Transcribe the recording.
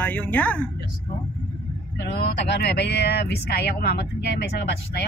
Layo niya. Diyos ko. Pero taga Nueva Vizcaya koma met diay maysa nga batch tayo.